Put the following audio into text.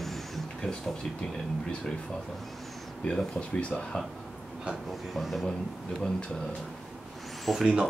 The cat stops eating and breathes very fast. The other possibility is a heart. Heart, okay. But that one Hopefully not.